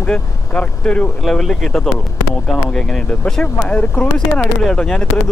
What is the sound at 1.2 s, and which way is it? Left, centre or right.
Speech, centre.